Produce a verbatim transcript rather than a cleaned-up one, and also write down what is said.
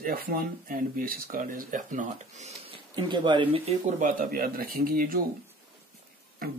F one and base is called as F naught. इनके बारे में एक और बात आप याद रखेंगे, ये जो।